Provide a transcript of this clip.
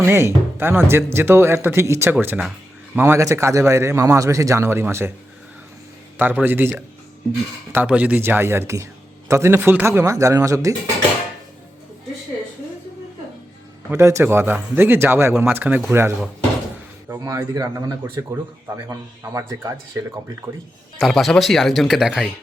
নেই, তাই না, যেতেও একটা ঠিক ইচ্ছা করছে না। মামার কাছে কাজে বাইরে, মামা আসবে সেই জানুয়ারি মাসে, তারপরে যদি যাই আর কি। ততদিনে ফুল থাকবে মা জানুয়ারি মাস অবধি? ওটা হচ্ছে কথা। দেখি যাবো একবার, মাঝখানে ঘুরে আসবো। তো মা এদিকে রান্নাবান্না করছে, করুক, তো আমি এখন আমার যে কাজ সেটা কমপ্লিট করি। তার পাশাপাশি আরেকজনকে দেখাই।